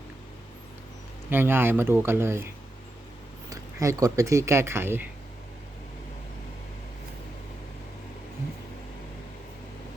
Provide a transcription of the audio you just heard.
ง่ายๆมาดูกันเลย ให้กดไปที่แก้ไข